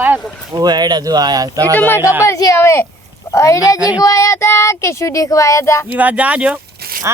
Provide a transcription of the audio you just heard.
ઓય, એડા જો આયા. એ તો મને ખબર છે હવે. અઈડા દેખવા આયા હતા કે શું દેખવા આયા હતા? ઈ વાત જાજો.